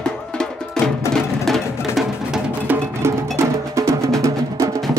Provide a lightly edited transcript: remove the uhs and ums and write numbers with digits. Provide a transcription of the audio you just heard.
(no speech)